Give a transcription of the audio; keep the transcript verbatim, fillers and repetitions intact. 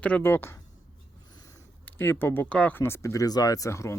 Рядок. І по боках у нас підрізається ґрунт.